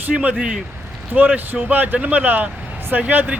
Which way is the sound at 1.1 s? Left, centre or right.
Right.